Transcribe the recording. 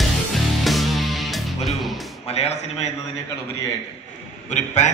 ഒരു മലയാള സിനിമ എന്നതിനേക്കാൾ ഉപരിയായിട്ട് ഒരു പാൻ